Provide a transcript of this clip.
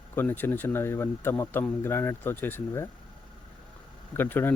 కొన్ని చిన్న చిన్న ఇవంతా మొత్తం గ్రానైట్తో చేసినవే. ఇక్కడ చూడండి.